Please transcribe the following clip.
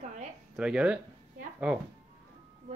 Got it. Did I get it? Yeah. Oh.